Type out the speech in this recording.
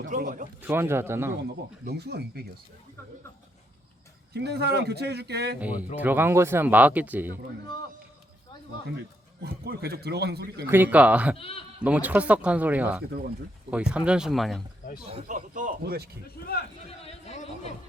들어간 줄 알았잖아. 들어갔나 봐. 명수가 윙백이었어. 힘든 사람 교체해줄게. 에이, 들어간 것은 막았겠지. 그러네. 와, 근데 골 계속 들어가는 소리 때문에. 그니까 너무 철석한 소리가 맛있게 들어간 줄? 거의 3전슛 마냥. 우베시키.